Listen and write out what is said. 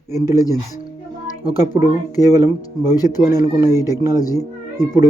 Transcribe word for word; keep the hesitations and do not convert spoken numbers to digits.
Intelligence. ఒకప్పుడు కేవలం భవిష్యత్తు అని అనుకున్న ఈ టెక్నాలజీ ఇప్పుడు.